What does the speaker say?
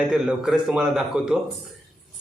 ते लवकरच तुम्हाला दाखवतो.